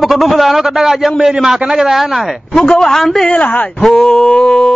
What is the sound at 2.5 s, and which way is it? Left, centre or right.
Speech, centre.